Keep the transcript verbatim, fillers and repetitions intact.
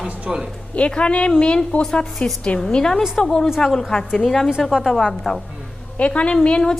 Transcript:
চলে? এখানে মেন প্রসাদ সিস্টেম। নিরামিষ তো গরু ছাগল খাচ্ছে, নিরামিষের কথা বাদ দাও। এখানে মেন হচ্ছে।